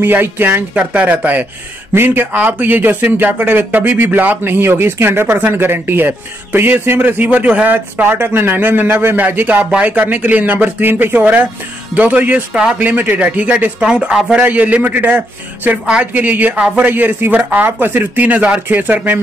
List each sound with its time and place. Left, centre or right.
0.0 s speech: right